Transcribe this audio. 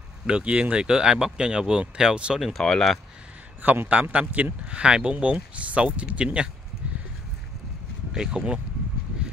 Được duyên thì cứ inbox cho nhà vườn theo số điện thoại là 0889 244 699 nha. Cây khủng luôn.